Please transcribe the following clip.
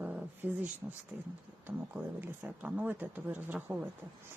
фізично встигнути. Тому, коли ви для себе плануєте, то ви розраховуєте.